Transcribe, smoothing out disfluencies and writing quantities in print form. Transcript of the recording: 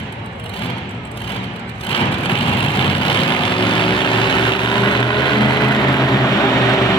(no speech)